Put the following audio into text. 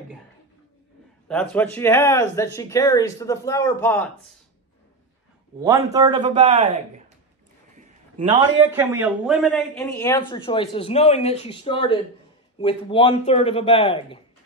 That's what she has that she carries to the flower pots. 1/3 of a bag. Nadia, can we eliminate any answer choices knowing that she started with 1/3 of a bag?